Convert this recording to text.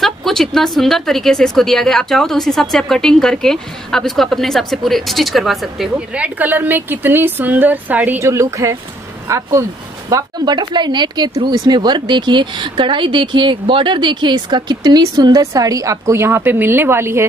सब कुछ इतना सुंदर तरीके से इसको दिया गया। आप चाहो तो उस हिसाब से आप कटिंग करके आप इसको आप अपने हिसाब से पूरे स्टिच करवा सकते हो। रेड कलर में कितनी सुंदर साड़ी जो लुक है आपको, बटरफ्लाई नेट के थ्रू इसमें वर्क देखिए, कढ़ाई देखिए, बॉर्डर देखिए इसका, कितनी सुंदर साड़ी आपको यहाँ पे मिलने वाली है।